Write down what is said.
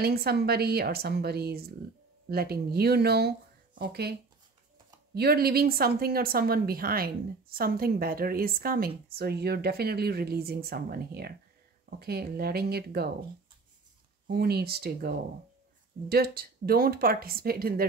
Somebody or somebody's letting you know, okay? You're leaving something or someone behind. Something better is coming. So you're definitely releasing someone here. Okay, letting it go. Who needs to go? Don't participate in the